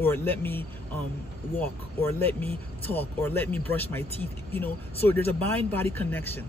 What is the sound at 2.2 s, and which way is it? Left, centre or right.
Speech, centre.